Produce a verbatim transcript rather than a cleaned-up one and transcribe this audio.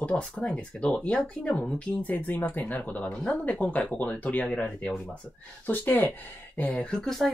ことは少ないんですけど、医薬品でも無菌性髄膜炎になることがあるので、なので今回ここで取り上げられております。そして、えー、副作用。